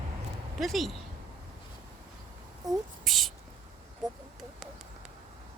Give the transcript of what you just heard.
ดูสิ อุ๊บ.